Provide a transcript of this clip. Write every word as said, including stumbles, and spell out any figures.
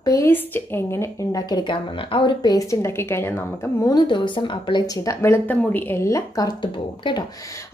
Paste എങ്ങനെ ഉണ്ടാക്കിയെടുക്കാമെന്ന്. ആ ഒരു പേസ്റ്റ് ഉണ്ടാക്കി കഴിഞ്ഞാൽ നമുക്ക് മൂന്ന് ദിവസം അപ്ലൈ ചെയ്ത വെളുത്ത മുടി എല്ലാം കറുത്തു പോകും കേട്ടോ.